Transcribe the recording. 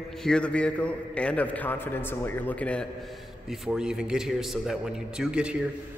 Hear the vehicle and have confidence in what you're looking at before you even get here, so that when you do get here,